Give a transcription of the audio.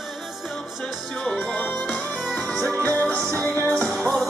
Eres mi obsesión. Sé que me sigues por